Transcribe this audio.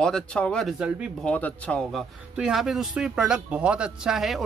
बहुत अच्छा होगा, रिजल्ट भी बहुत अच्छा होगा। तो यहाँ पे दोस्तों ये प्रोडक्ट बहुत अच्छा है। और